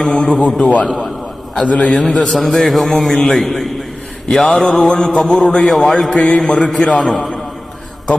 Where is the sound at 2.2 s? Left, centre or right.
Centre.